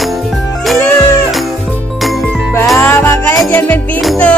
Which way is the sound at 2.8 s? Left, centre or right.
Left.